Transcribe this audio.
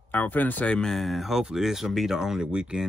I was finna say, man, hopefully this will be the only weekend.